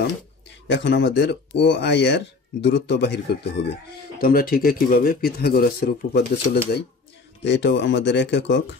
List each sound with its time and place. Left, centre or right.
0.0 s speech: left